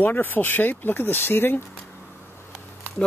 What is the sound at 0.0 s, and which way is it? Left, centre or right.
Speech, left.